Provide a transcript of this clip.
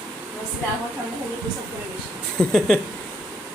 বলছিল আমার ঠান্ডা হলে প্রসাব করে বেশি।